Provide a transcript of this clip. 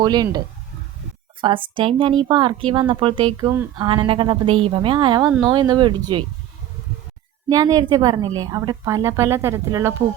ഉണ്ട്. First time ഞാൻ ഈ പാർക്കിൽ വന്നപ്പോഴത്തേക്കും ആനനെ കണ്ടപ്പോൾ ദൈവമേ ആന വന്നോ എന്ന് പേടിച്ചു പോയി. ഞാൻ നേരത്തെ പറഞ്ഞില്ലേ, അവിടെ പല പല തരത്തിലുള്ള.